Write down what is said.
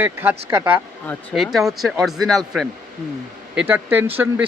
খাঁজ কাটা। আচ্ছা। এটা হচ্ছে অরিজিনাল ফ্রেম। এটা টেনশন।